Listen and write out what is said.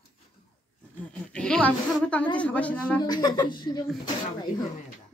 Yo, ang phano khe tangwi tei sabai sinala.